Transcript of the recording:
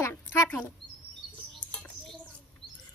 খারাপ খাইনি।